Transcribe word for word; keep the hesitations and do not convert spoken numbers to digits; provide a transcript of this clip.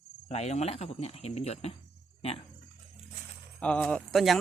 ไหลลงมาแล้วครับผมเนี่ยเห็นเป็นหยดไหมเนี่ย เอ่อต้นยาง